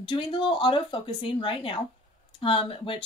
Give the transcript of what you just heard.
Doing the little autofocusing right now, which